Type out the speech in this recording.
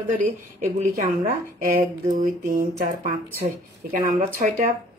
ধরি এগুলিকে আমরা 1 2 3 4 5 6, এখানে আমরা 6টা।